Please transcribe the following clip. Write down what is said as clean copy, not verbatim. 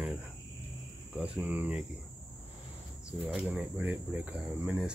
Ka ọ sị nwunye gị. So a ga na-ekpere ekpere ka.